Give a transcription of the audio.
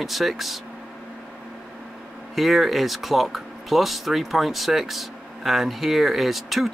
Here is clock plus 3.6, and here is 2